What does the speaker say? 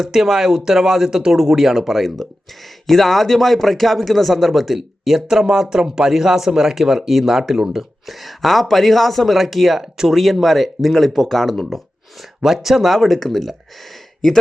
കൃത്യമായ ഉത്തരവാദിത്തത്തോടു കൂടിയാണ് പറയുന്നത്. ഇതാദ്യമായി പ്രഖ്യാപിക്കുന്ന സന്ദർഭത്തിൽ എത്രമാത്രം പരിഹാസമിറക്കിയവർ ഈ നാട്ടിലുണ്ട്. ആ പരിഹാസമിറക്കിയ ചൊറിയന്മാരെ നിങ്ങളിപ്പോൾ കാണുന്നുണ്ടോ? വച്ച നാവെടുക്കുന്നില്ല.